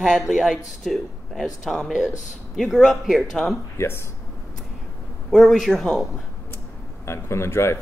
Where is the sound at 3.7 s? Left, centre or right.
Left.